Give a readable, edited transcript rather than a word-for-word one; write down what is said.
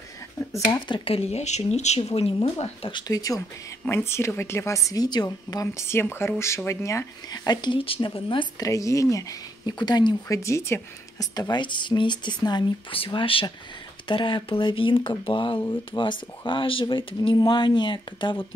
Завтракали, я еще ничего не мыла, так что идем монтировать для вас видео. Вам всем хорошего дня, отличного настроения. Никуда не уходите, оставайтесь вместе с нами. Пусть ваша вторая половинка балует вас, ухаживает, внимание, когда вот.